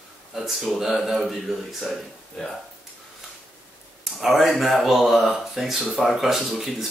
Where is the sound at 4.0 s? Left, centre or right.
Centre.